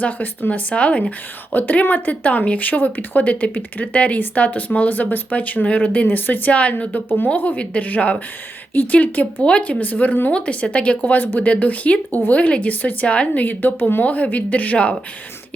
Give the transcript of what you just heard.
Захисту населення, отримати там, якщо ви підходите під критерії статус малозабезпеченої родини, соціальну допомогу від держави, і тільки потім звернутися, так як у вас буде дохід у вигляді соціальної допомоги від держави.